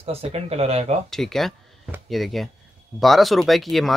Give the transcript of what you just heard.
इसका second colour आएगा। ठीक है, ये देखिए 1200 रुपये की ये।